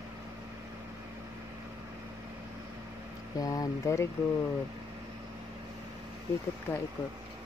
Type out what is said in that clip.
Yan, very good. Ikot ka, ikot.